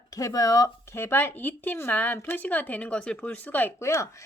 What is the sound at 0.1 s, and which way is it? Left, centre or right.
Speech, left.